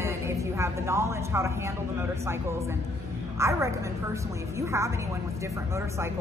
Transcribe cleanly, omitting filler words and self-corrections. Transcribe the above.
If you have the knowledge how to handle the motorcycles, and I recommend personally, if you have anyone with different motorcycles,